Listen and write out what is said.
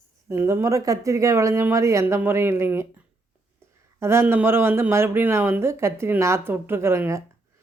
இந்த முறை கத்திரிக்காய் விளைஞ்ச மாதிரி எந்த முறையும் இல்லைங்க. அதான் இந்த முறை வந்து மறுபடியும் நான் வந்து கத்திரி நாற்று விட்ருக்குறேங்க.